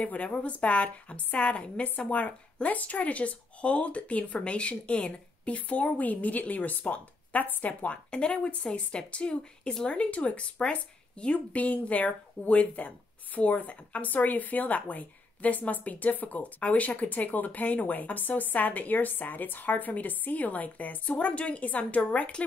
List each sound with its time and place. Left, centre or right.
0.0 s speech: left
2.0 s speech: left
5.6 s speech: left
9.8 s speech: left
11.3 s speech: left